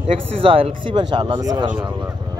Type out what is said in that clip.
ياك السي زاهر الكسيبه ان شاء الله. لا سخر الله.